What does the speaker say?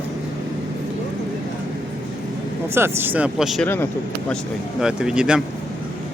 Ну, це частина площі ринок. Тут, бачите, ой, давайте відійдемо.